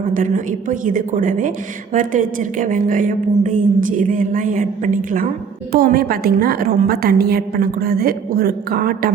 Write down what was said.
வந்துடணும். இப்போ இது கூடவே வறுத்து வச்சுருக்க வெங்காயம், பூண்டு, இஞ்சி இதையெல்லாம் ஆட் பண்ணிக்கலாம். எப்போவுமே பார்த்திங்கன்னா ரொம்ப தண்ணி ஆட் பண்ணக்கூடாது. ஒரு 1/4.